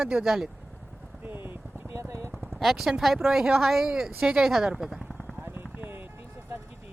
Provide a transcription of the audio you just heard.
दिवस झालेत. ते किती आता एक? ॲक्शन 5 प्रो हे आहे 46,000 रुपयाचा. आणि ते 360 किती?